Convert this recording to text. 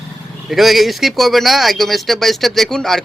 এটাকে স্কিপ করবে না, একদম step by step দেখুন। আর